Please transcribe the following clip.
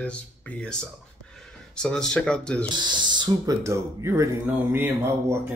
Just be yourself. So let's check out this super dope. You already know me and my walking.